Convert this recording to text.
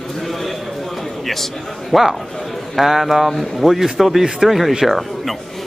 Yes. Wow. And will you still be steering committee chair? No.